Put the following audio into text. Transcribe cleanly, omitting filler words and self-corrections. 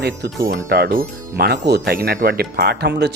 ఎత్తుతూ ఉంటాడు, మనకు తగినటువంటి పాఠములు.